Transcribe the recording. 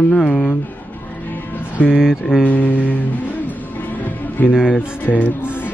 No, it's made in United States.